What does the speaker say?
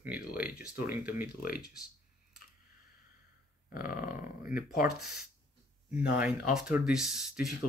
Middle Ages, during the Middle Ages. In the part 9, after this difficult